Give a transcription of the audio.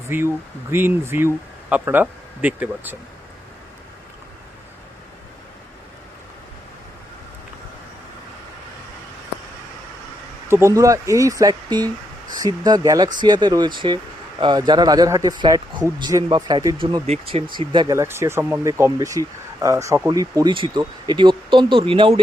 View, green view আপনারা দেখতে পাচ্ছেন। তো বন্ধুরা, এই ফ্ল্যাটটি সিদ্ধা গ্যালাক্সিয়াতে রয়েছে। যারা রাজারহাটে ফ্ল্যাট খুঁজছেন বা ফ্ল্যাটের জন্য দেখছেন, সিদ্ধা গ্যালাক্সিয়া সম্বন্ধে কম বেশি সকলেই পরিচিত। এটি অত্যন্ত রিনাউড।